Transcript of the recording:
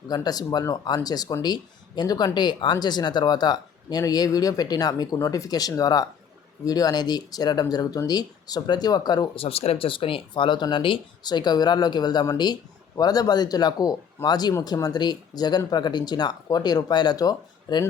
గంట సింబల్ను ఆన్ చేసుకోండి. ఎందుకంటే ఆన్ చేసిన తర్వాత నేను ఏ వీడియో పెట్టినా మీకు నోటిఫికేషన్ ద్వారా వీడియో అనేది చేరడం జరుగుతుంది. సో ప్రతి ఒక్కరూ సబ్స్క్రైబ్ చేసుకుని ఫాలో అవుతుండండి. సో ఇక వివరాల్లోకి వెళ్దామండి. వరద బాధితులకు మాజీ ముఖ్యమంత్రి జగన్ ప్రకటించిన కోటి రూపాయలతో రెండు